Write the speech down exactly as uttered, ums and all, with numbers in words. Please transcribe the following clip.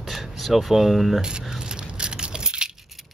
Cell phone.